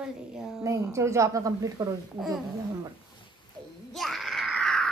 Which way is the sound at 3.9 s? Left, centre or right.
Centre.